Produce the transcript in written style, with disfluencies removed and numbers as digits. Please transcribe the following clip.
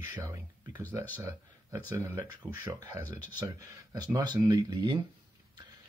Showing, because that's an electrical shock hazard. So that's nice and neatly in.